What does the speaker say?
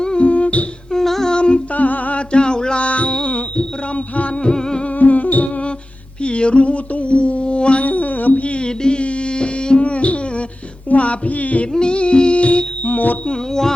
น้ำตาเจ้าหลัง รำพัน พี่รู้ตัว พี่ดี ว่าพี่นี้หมดหว